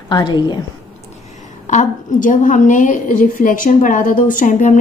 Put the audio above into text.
आ रही है। अब जब हमने रिफ्लेक्शन पढ़ा था तो उस टाइम पे हमने